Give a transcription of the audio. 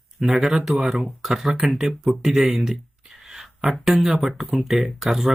నగర ద్వారం కర్ర కంటే పొట్టిదే అయింది. అడ్డంగా పట్టుకుంటే కర్ర.